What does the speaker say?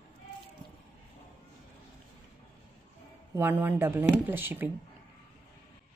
1199 plus shipping.